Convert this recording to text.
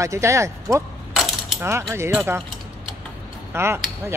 Chữa cháy rồi, quất. Đó, nó vậy đó con. Đó, nó.